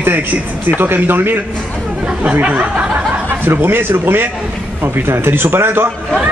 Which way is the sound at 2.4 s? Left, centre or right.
Right.